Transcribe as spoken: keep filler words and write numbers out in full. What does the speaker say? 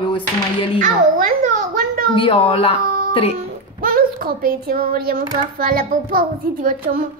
Questo maialino. Oh, quando, quando viola tre. Quando scopri che ti vogliamo far fare la popò, così ti facciamo.